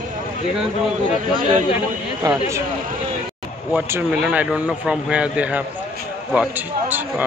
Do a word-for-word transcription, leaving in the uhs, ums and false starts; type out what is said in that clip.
এখানে তোমার কত তিরিশ টাকা কেজি। আচ্ছা, watermelon, I don't know from where they have bought it.